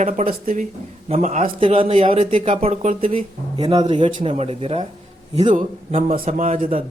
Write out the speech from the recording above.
ಚಡಪಡಿಸ್ತೀವಿ? ನಮ್ಮ ಆಸ್ತಿಗಳನ್ನು ಯಾವ ರೀತಿ ಕಾಪಾಡ್ಕೊಳ್ತೀವಿ? ಏನಾದರೂ ಯೋಚನೆ ಮಾಡಿದ್ದೀರಾ? ಇದು ನಮ್ಮ ಸಮಾಜದ.